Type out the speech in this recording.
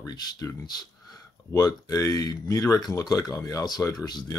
Outreach students what a meteorite can look like on the outside versus the